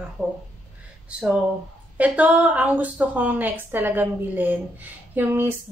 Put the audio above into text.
Ako. So, ito ang gusto kong next talagang bilhin. Yung Miss